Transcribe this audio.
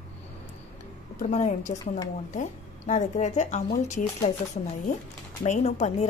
ఇప్పుడు మనం ఏం చేసుకుందాము అంటే, నా దగ్గర అయితే అమూల్ చీజ్ స్లైసెస్ ఉన్నాయి. మెయిన్ పన్నీర్.